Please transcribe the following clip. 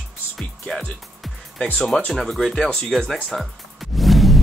Speak Gadget. Thanks so much and have a great day. I'll see you guys next time.